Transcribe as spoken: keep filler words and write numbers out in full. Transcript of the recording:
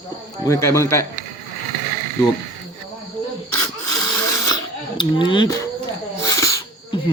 เบิ่งไกลเบิ่งไกล ดู อืม